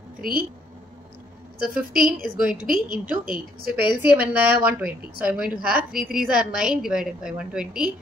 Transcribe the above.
3. So 15 is going to be into 8. So இப்போ LCM என்ன? 120. So I'm going to have 3 3s are 9 divided by 120.